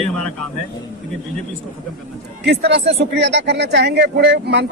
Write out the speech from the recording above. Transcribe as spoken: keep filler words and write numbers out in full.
हमारा काम है, लेकिन बीजेपी इसको खत्म करना चाहिए। किस तरह से शुक्रिया अदा करना चाहेंगे पूरे?